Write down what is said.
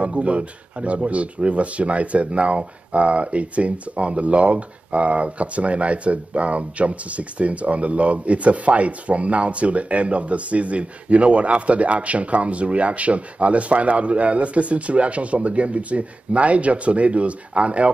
Good. And his boys. Good. Rivers United now 18th on the log. Katsina United jumped to 16th on the log. It's a fight from now till the end of the season. You know what? After the action comes the reaction. Let's find out. Let's listen to reactions from the game between Niger Tornadoes and El.